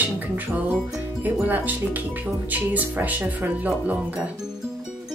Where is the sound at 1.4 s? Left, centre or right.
Right.